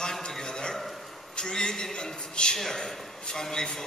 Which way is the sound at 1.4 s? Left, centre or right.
Centre.